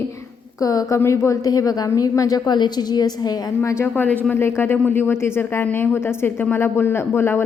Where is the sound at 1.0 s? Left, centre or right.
Left.